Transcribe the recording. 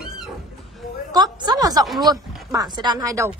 Cốt rất là rộng luôn, bản sedan hai đầu.